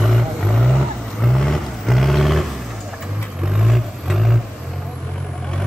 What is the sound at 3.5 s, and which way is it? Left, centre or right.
Vehicle, centre.